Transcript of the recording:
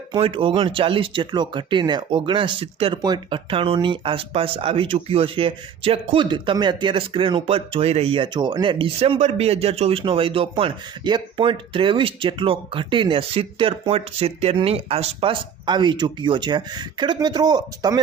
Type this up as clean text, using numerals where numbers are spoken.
1.39 જેટલો ઘટીને 69.98ની આસપાસ આવી ચૂક્યો છે, જે ખુદ તમે અત્યારે સ્ક્રીન ઉપર જોઈ રહ્યા છો. અને ડિસેમ્બર 2024નો વાયદો પણ 1.23 જેટલો ઘટીને 70.70ની આસપાસ આવી ચૂક્યો છે. ખેડૂત મિત્રો, તમે